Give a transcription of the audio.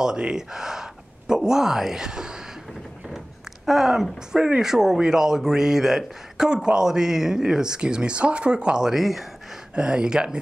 But why? I'm pretty sure we'd all agree that code quality, excuse me, software quality, you got me.